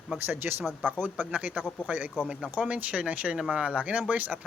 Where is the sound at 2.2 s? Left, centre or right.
Centre.